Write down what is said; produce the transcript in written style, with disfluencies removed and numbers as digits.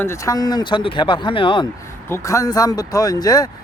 이제 창릉천도 개발하면 북한산부터 이제